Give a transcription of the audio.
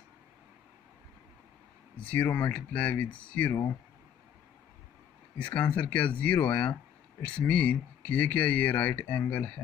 0 multiply with 0, इसका answer क्या 0 आया। It's mean कि ये क्या, ये राइट एंगल है।